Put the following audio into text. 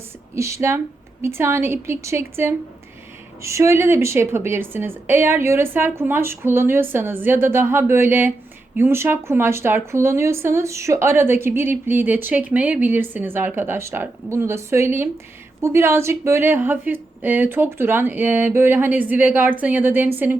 İşlem. Bir tane iplik çektim. Şöyle de bir şey yapabilirsiniz. Eğer yöresel kumaş kullanıyorsanız ya da daha böyle yumuşak kumaşlar kullanıyorsanız şu aradaki bir ipliği de çekmeyebilirsiniz arkadaşlar. Bunu da söyleyeyim. Bu birazcık böyle hafif tok duran, böyle hani Zivegart'ın ya da Demse'nin.